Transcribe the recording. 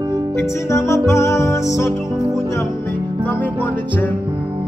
Enti na maba sɔdomfo Nyame, fa me bɔne kyɛ me.